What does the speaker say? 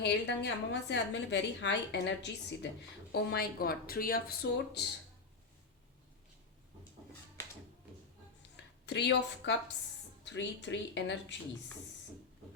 ಹೇಳ್ದಂಗೆ ಅಮಾವಾಸ್ಯೆ ಆದಮೇಲೆ very high energies ಇದೆ. Oh my God, Three of Swords, Three of Cups, 3 3 energies.